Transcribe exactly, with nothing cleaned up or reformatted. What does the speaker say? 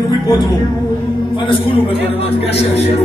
Kwi-boardroom. Fanele sikhulume khona manje, kuyashesha.